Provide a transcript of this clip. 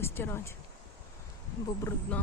Стирати, бо брудна.